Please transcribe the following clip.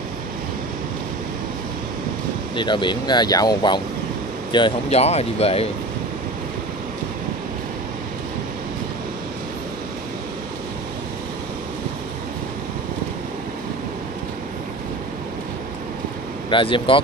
Đi ra biển dạo một vòng, chơi hóng gió rồi đi về. Ra gym có.